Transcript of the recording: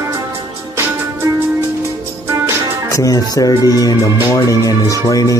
10:30 in the morning and it's raining.